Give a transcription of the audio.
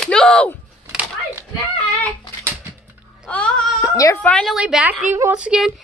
No! I'm back! Oh. You're finally back, Evilskin?